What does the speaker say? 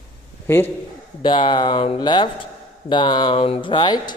फिर down left, down right.